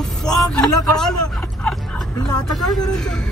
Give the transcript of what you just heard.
Fuck, हिला कळालं. म्हणलं, आता काय करायचं?